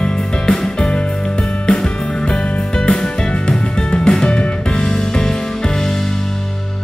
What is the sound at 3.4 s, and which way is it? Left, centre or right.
Music, left.